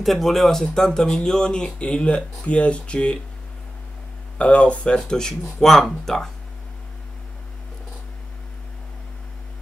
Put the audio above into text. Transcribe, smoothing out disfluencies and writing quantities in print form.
Voleva 70 milioni, il PSG aveva offerto 50.